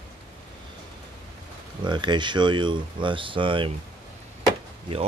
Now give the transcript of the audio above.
Like I show you last time, the